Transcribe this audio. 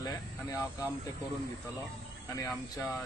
आनी हांव काम तें करून दितलो आनी आमच्या.